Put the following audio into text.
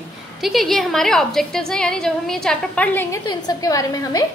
ठीक है, ये हमारे ऑब्जेक्टिव्स हैं, यानी जब हम ये चैप्टर पढ़ लेंगे तो इन सब के बारे में हमें।